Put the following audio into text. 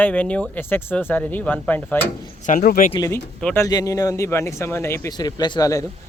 Venue SX sir ఇది, 1.5 sun roof vehicle ఇది. Total genuine ఉంది. బండికి సంబంధించిన ఏ పీస్ రిప్లేస్ కాలేదు.